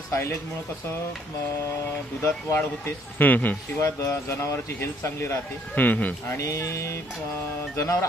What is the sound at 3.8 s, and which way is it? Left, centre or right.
Speech, left.